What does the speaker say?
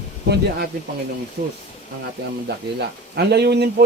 Kundi ang ating Panginoong Hesus, ang ating Amang Dakila. Ang layunin po